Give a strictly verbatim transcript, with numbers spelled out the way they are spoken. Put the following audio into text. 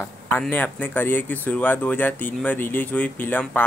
खान ने अपने करियर की शुरुआत दो हज़ार तीन में रिलीज हुई फिल्म।